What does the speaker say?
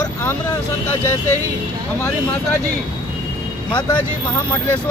और आमरण अनशन का जैसे ही हमारी माताजी महामंडलेश्वर।